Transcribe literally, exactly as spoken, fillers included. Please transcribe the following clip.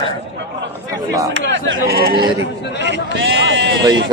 الله يبارك. خريفه.